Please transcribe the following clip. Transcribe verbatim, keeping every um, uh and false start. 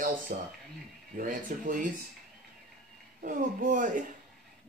Elsa, your answer, please. Oh boy.